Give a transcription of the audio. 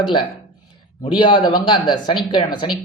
முடியாதவங்க அந்த சனிக்கிழமை.